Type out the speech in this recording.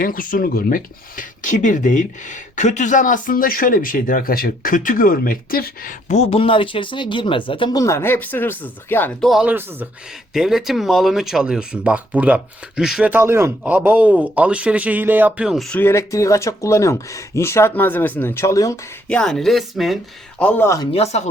Kusurunu görmek. Kibir değil. Kötü zan aslında şöyle bir şeydir arkadaşlar. Kötü görmektir. Bunlar içerisine girmez zaten. Bunların hepsi hırsızlık. Yani doğal hırsızlık. Devletin malını çalıyorsun. Bak burada. Rüşvet alıyorsun. Abo, alışverişe hile yapıyorsun. Suyu elektriği kaçak kullanıyorsun. İnşaat malzemesinden çalıyorsun. Yani resmen Allah'ın yasakladığı